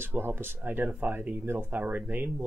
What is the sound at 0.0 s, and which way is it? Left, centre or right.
Speech, right.